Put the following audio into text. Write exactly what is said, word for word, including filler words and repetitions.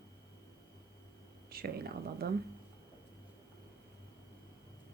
Şöyle alalım.